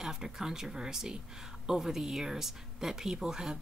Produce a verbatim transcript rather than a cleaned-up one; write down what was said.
after controversy over the years that people have.